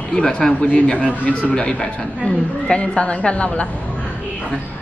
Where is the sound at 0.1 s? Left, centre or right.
Centre.